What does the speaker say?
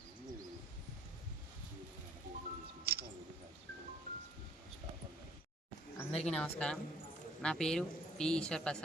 అందరికీ నమస్కారం. నా పేరు పి ఈశ్వర్ ప్రసాద్.